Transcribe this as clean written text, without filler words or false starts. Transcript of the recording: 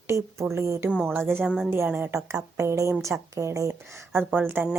അടിപൊളി ഒരു മുളക് ചമ്മന്തിയാണ് കേട്ടോ. കപ്പയുടെയും ചക്കയുടെയും അതുപോലെ തന്നെ.